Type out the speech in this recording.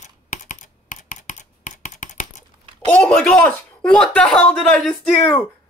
Oh my gosh! What the hell did I just do?